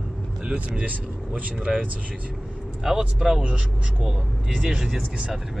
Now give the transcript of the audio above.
Людям здесь очень нравится жить. А вот справа уже школа. И здесь же детский сад, ребят.